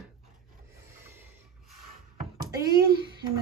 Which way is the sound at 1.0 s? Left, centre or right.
Centre.